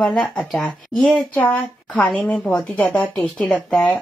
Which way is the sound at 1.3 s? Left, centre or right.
Centre.